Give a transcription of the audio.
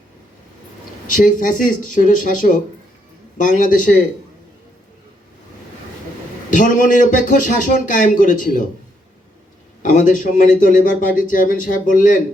সেই ফ্যাসিস্ট স্বৈরশাসক বাংলাদেশে ধর্মনিরপেক্ষ শাসন কায়েম করেছিল। আমাদের সম্মানিত লেবার পার্টির চেয়ারম্যান সাহেব বললেন।